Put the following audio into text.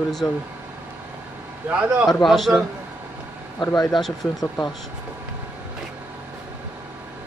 الزاوية. 4/10 4/11/2013.